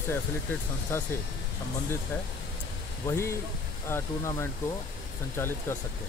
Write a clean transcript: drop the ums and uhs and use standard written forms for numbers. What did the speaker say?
से एफिलिएटेड संस्था से संबंधित है, वही टूर्नामेंट को संचालित कर सकते हैं।